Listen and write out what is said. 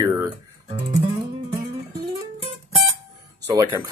Here. So like I'm